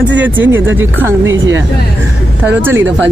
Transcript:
这些景点再去看那些。他说这里的房。